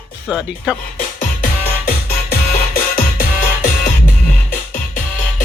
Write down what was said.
สวัสดีครับ